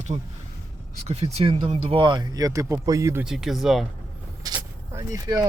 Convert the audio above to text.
Тут з коефіцієнтом 2, я типу поїду тільки за. А ніфіга.